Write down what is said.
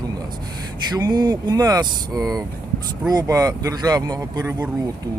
У нас. Чому у нас спроба державного перевороту?